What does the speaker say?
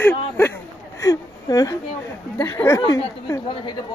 তুমি কিভাবে সেইটা।